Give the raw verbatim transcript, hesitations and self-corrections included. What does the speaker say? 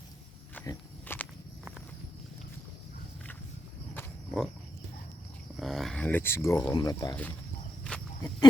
Oh. Ah, let's go home na tayo.